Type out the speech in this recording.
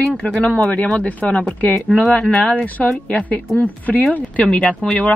Creo que nos moveríamos de zona porque no da nada de sol y hace un frío. Tío, mirad cómo llevo la